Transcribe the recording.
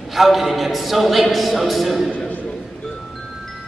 How did it get so late so soon?